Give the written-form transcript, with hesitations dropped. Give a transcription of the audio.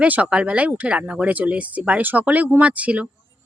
সকালবেলায় উঠে রান্নাঘরে চলে এসেছি। বাড়ির সকলেই ঘুমাচ্ছিল।